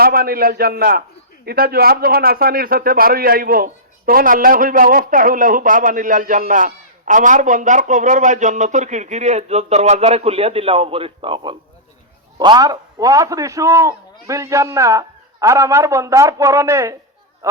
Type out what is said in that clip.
বাবান ইলাল জান্নাহ। ইটা জবাব যখন আসানির সাথে বারোই আইব, তখন আল্লাহ কইবা ওয়াফতাহু লাহু বাবান ইলাল জান্নাহ, আমার বন্দার কবরের বা জন্নতর খিড়কিরে দরওয়াজারে খুলিয়া দিলা ফেরেশতা সকল। আর ওয়াফরিশু বিল জান্নাহ, আর আমার বন্দার পরনে।